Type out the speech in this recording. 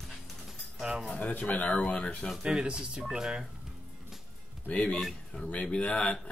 I don't know. I thought you meant R1 or something. Maybe this is two player. Maybe, or maybe not.